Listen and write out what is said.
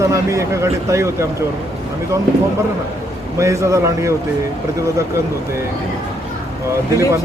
आम्ही एका गाडीत, ताई होते आमच्याबरोबर, आम्ही जाऊन फॉर्म भरला ना. महेशदादा लांडगे होते, प्रतिदादा कंद होते, दिलीप.